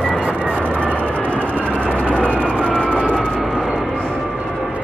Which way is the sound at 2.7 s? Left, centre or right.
Left.